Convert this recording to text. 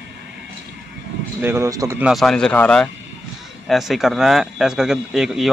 देखो दोस्तों कितना आसानी से खा रहा है। ऐसे ही करना है, ऐसे करके एक ये।